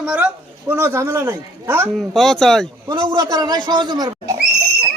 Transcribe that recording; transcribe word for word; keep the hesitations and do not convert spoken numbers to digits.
মারো, কোনো ঝামেলা নাই। হ্যাঁ, হুম, পাওয়া চাই। কোনো উড়াতাড়া নাই, সহজে মারবে।